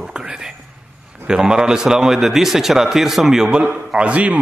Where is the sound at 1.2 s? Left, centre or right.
Centre.